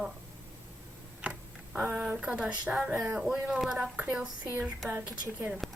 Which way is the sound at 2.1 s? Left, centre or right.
Centre.